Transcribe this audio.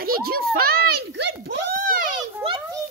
What did you find? Good boy! What did